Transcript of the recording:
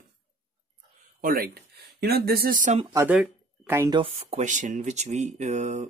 All right, this is some other kind of question which we